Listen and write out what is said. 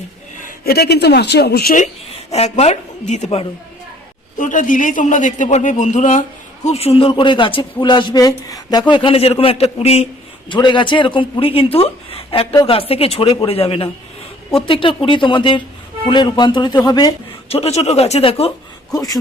এটা কিন্তু মাসে অবশ্যই একবার দিতে পারো। তো ওটা দিলেই তোমরা দেখতে পারবে বন্ধুরা, খুব সুন্দর করে গাছে ফুল আসবে। দেখো এখানে যেরকম একটা কুড়ি ঝরে গেছে, এরকম কুড়ি কিন্তু একটা গাছ থেকে ঝরে পড়ে যাবে না। প্রত্যেকটা কুড়ি তোমাদের ফুলে রূপান্তরিত হবে। ছোট ছোট গাছে দেখো খুব।